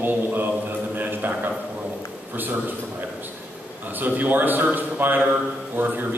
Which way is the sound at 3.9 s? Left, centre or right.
Right.